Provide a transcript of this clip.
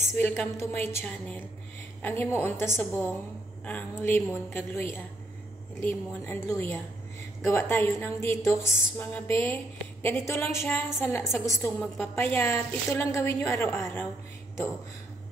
Welcome to my channel. Ang himuon ta subong ang lemon kag luya. Lemon and luya. Gawa tayo ng detox, mga be. Ganito lang siya sa gustong magpapayat. Ito lang gawin nyo araw-araw. Ito.